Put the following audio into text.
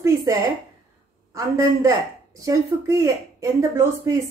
பீஸை அந்தந்த ஷெல்ஃபுக்கு எந்த ப்ளவுஸ் பீஸ்.